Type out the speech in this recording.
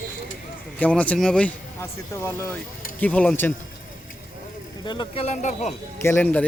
কেমন আছেন মিয়া ভাই? আছি তো ভালোই। কি ফল আনছেন? এটা হলো ক্যালেন্ডার ফল। ক্যালেন্ডার।